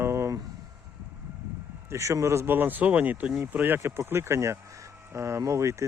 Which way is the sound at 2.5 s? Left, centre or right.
Right.